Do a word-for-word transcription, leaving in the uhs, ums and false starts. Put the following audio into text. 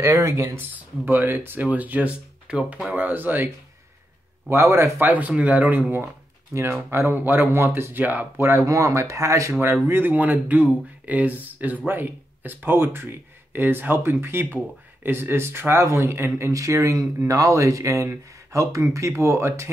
Arrogance, but it's it was just to a point where I was like, why would I fight for something that I don't even want? You know, I don't I don't want this job. What I want, my passion, what I really want to do is is write, is poetry, is helping people, is is traveling and, and sharing knowledge and helping people attain.